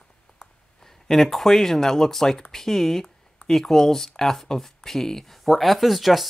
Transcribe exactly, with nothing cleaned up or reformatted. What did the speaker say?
an equation that looks like P equals F of P, where F is just